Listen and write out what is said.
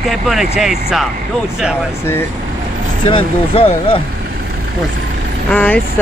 Che buono c'è il sale, non sale. Sì. Ci metto il sale, no? Così. Ah, il sale.